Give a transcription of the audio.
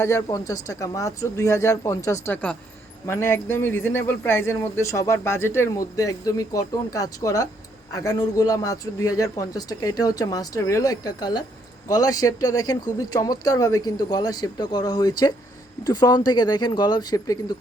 2050 টাকা, মাত্র 2050 টাকা। মানে একদমই রিজনেবল প্রাইসের মধ্যে, সবার বাজেটের মধ্যে একদমই কটন কাজ করা আগানুর গোলা মাত্র 2050 টাকা। এটা হচ্ছে মাস্টার রেলো একটা কালার। গলার শেপটা দেখেন, খুবই চমৎকারভাবে কিন্তু গলার শেপটা করা হয়েছে। একটু ফ্রন্ট থেকে দেখেন, গলার শেপটা কিন্তু।